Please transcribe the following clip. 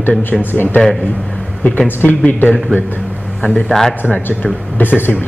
Intentions entirely, it can still be dealt with, and it adds an adjective, decisively.